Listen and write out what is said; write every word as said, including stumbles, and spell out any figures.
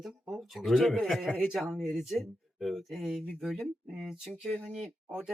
O çünkü çok Öyle mi? e, heyecan verici Evet. e, bir bölüm. E, çünkü hani orada.